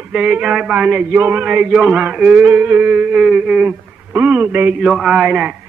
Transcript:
ដេកហើយបានយំអីយំហាអឺដេកលក់ហើយណែ។